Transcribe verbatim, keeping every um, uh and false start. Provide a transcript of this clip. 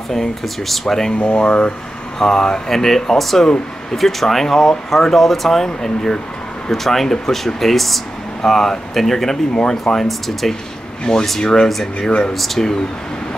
Because you're sweating more. Uh, and it also, if you're trying hard all the time and you're you're trying to push your pace, uh, then you're gonna be more inclined to take more zeros and neros too.